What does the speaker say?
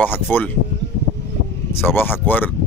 صباحك فل، صباحك ورد.